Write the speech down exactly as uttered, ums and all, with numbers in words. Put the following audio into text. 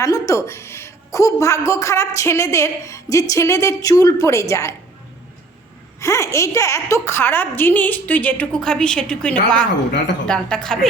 জানো তো, খুব ভাগ্য খারাপ ছেলেদের, যে ছেলেদের চুল পড়ে যায়। হ্যাঁ, এইটা এত খারাপ জিনিস, তুই যেটুকু খাবি সেটুকুই না। ডালটা খাবো, ডালটা খাবো। ডালটা খাবি।